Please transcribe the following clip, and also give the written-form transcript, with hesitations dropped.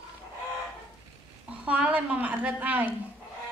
ហល់ឯមកម៉ាក់រឹតឲ្យ។